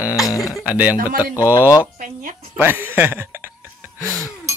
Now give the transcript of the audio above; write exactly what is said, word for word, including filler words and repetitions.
Ada yang betekok. Penyet.